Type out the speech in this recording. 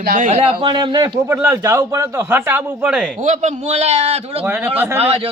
અલ્યા પણ એમ નહીં પોપટલાલ, જાવું પડે તો હટ આવવું પડે. હું પણ મોલા થોડોક મોડો એને પછી ખાવા.